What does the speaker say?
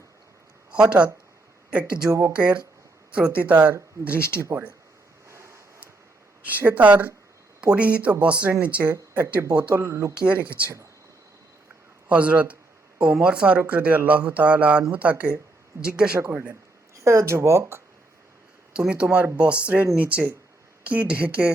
হঠাৎ একটি যুবকের প্রতি তার দৃষ্টি পড়ে। সে তার পরিহিত বস্ত্রের নিচে একটি বোতল লুকিয়ে রেখেছিল। হজরত ওমর ফারুক রাদিয়াল্লাহু তাআলা আনহু তাকে জিজ্ঞাসা করলেন, হে যুবক, তুমি তোমার বস্ত্রের নিচে কি ঢেকে